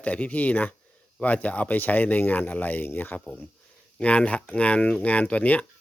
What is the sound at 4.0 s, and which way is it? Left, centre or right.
Speech, left.